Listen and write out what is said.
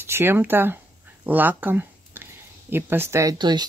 Чем-то, лаком и поставить. То есть.